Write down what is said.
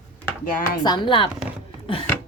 ยาย สำหรับ